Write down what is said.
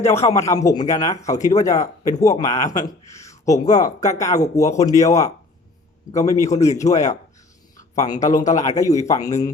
จะเข้ามาทำผมเหมือนกันนะเขาคิดว่าจะเป็นพวกหมามั้ง ผมก็กล้าๆกลัวๆคนเดียวอ่ะ ก็ไม่มีคนอื่นช่วยอ่ะ ฝั่งตะลงตลาดก็อยู่อีกฝั่งหนึ่ง